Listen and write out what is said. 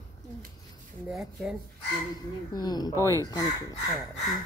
എന്റെ അച്ഛൻ പോയി പണിക്ക്.